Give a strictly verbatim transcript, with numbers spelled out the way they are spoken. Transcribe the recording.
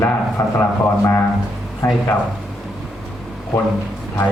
ราชภัสราภรณ์มาให้กับ คนไทย